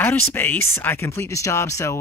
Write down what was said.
Outer space. I complete this job, so